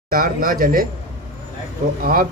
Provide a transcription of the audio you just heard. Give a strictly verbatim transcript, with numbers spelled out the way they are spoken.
तार ना जले तो आप।